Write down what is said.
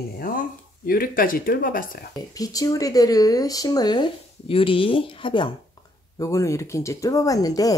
유리까지 뚫어봤어요. 비치 후리대를 심을 유리 하병 요거는 이렇게 이제 뚫어봤는데.